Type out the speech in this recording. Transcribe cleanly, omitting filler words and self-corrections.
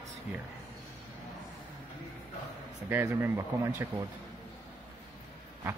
Here. So guys, remember, come and check out.